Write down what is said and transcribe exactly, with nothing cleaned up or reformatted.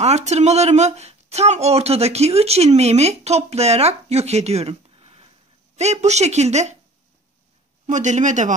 Artırmalarımı tam ortadaki üç ilmeğimi toplayarak yok ediyorum. Ve bu şekilde modelime devam.